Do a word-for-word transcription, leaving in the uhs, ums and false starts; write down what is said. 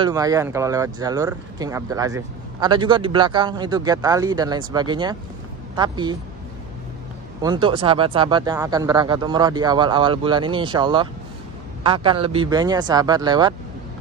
Lumayan kalau lewat jalur King Abdul Aziz. Ada juga di belakang itu Gate Ali dan lain sebagainya. Tapi untuk sahabat-sahabat yang akan berangkat umroh di awal-awal bulan ini, insya Allah akan lebih banyak sahabat lewat.